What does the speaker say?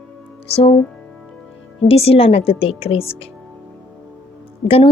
So, hindi sila nagte-take risk. Ganon.